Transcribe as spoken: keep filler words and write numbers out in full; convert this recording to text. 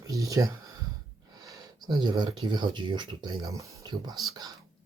Widzicie? Z nadziewarki wychodzi już tutaj nam kiełbaska.